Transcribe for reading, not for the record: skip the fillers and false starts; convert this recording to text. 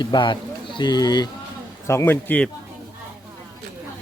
บาท 20,000 กีบ